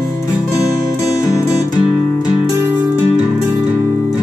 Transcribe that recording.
(no speech)